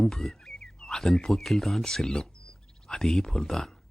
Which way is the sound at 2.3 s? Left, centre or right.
Centre.